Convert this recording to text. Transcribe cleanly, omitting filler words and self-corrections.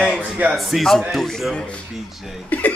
Season 3.